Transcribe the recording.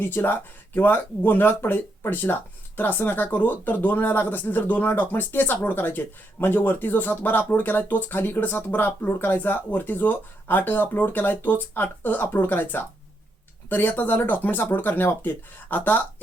देशीला किंवा गोंधळात पडशीला. तर असं नका करू. तर दोन वेळा लागत असतील तर दोन वेळा डॉक्युमेंट्स तेच अपलोड करायचे आहेत. म्हणजे वरती जो सातबारा अपलोड केला आहे तोच खाली इकडे सातबारा अपलोड करायचा, वरती जो 8 अपलोड केला आहे तोच 8 अ अपलोड करायचा. तर हे आता झालं डॉक्युमेंट्स अपलोड करण्याबाबतीत. आता.